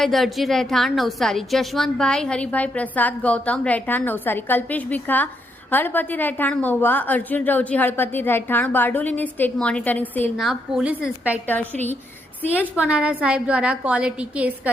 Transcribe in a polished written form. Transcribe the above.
દરજી, રહેઠાણ નવસારી, જશવંતભાઈ હરિભાઈ પ્રસાદ ગૌતમ, રહેઠાણ નવસારી, કલ્પેશ ભીખા હળપતિ, રહેઠાણ મહુવા, અર્જુન રવજી હળપતિ, રહેઠાણ બારડોલીની સ્ટેટ મોનિટરિંગ સેલના police inspector Shri CH Panara સાહેબ દ્વારા ક્વોલિટી કેસ.